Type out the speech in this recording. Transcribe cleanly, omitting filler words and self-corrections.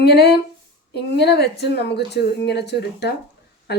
ഇങ്ങനെ വെച്ചും നമുക്ക് ഇങ്ങനെ ചുരുട്ടാം.